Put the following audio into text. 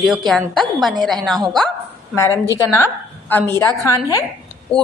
Video के अंत तक बने रहना होगा। मैडम जी का नाम अमीरा खान है।